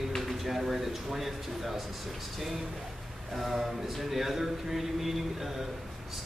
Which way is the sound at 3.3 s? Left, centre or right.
Centre.